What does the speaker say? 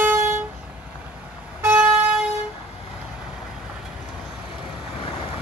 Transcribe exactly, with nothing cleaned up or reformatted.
(no speech)